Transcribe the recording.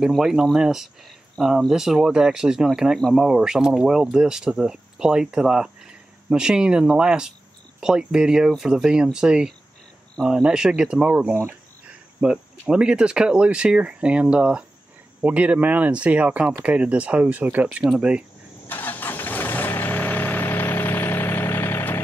Been waiting on this. This is what actually is going to connect my mower. So I'm going to weld this to the plate that I machined in the last plate video for the VMC, and that should get the mower going. But let me get this cut loose here, and we'll get it mounted and see how complicated this hose hookup's going to be.